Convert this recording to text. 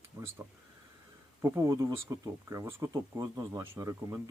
Ось так. По поводу воскотопки. Воскотопку однозначно рекомендую.